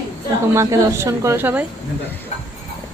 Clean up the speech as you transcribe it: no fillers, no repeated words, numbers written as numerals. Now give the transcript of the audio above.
দেখো মাকে দর্শন করো সবাই।